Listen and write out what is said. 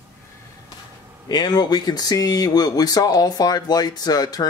And what we can see, we saw all five lights turn